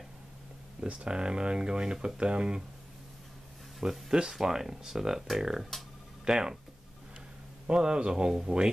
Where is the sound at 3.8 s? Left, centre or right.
Centre.